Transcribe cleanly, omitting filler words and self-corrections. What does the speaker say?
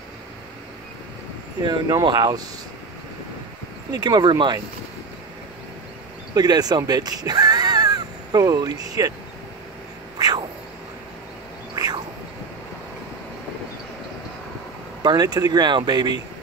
You know, normal house. And you come over to mine. Look at that sumbitch. Holy shit. Burn it to the ground, baby.